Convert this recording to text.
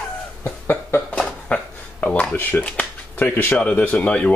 I love this shit. Take a shot of this at night, you